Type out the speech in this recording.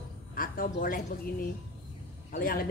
Atau boleh begini. Kalau yang lebih